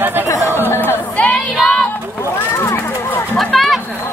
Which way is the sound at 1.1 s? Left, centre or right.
Left.